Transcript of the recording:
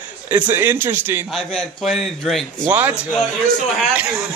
It's interesting. I've had plenty to drink. What? Well, you're so happy with.